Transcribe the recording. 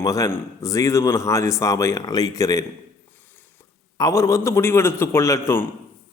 மகன் ஸைத் பின் ஹாரிசாவை அழைக்கிறேன். அவர் வந்து முடிவெடுத்து கொள்ளட்டும்.